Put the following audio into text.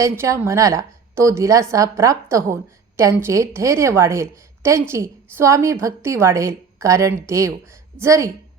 त्यांच्या मनाला तो दिलासा प्राप्त होऊन त्यांचे धैर्य वाढेल, त्यांची स्वामी भक्ती वाढेल. कारण देव जरी.